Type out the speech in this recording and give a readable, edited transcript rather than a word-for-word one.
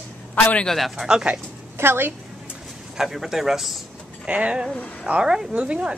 I wouldn't go that far. Okay. Kelly? Happy birthday, Russ. And all right, moving on.